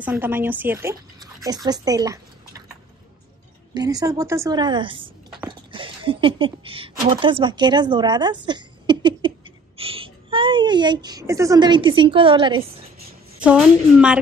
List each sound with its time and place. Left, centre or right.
0.0 s a woman's voice: centre
3.7 s a woman's voice: centre
8.5 s a sound: centre
9.8 s speech: centre
13.4 s a woman's voice: centre